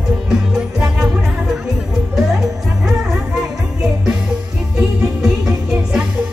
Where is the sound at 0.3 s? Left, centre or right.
Centre.